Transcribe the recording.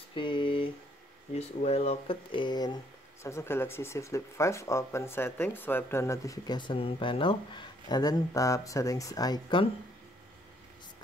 We use While Locked in Samsung Galaxy Z Flip 5. Open settings, swipe down notification panel, and then tap settings icon.